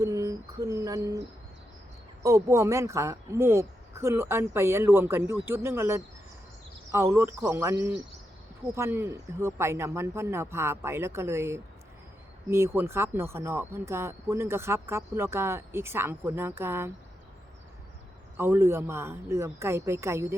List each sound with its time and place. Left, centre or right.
0.0 s speech: centre
2.2 s speech: centre
18.3 s speech: centre